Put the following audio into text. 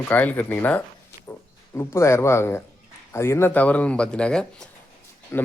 Coil கட்டினீங்கன்னா 30,000 ரூபா ஆகுங்க. அது என்ன தவறுன்னு பார்த்தீங்கன்னாக்க, நம்ம.